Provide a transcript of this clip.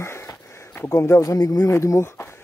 Vou convidar os amigos meus aí do morro.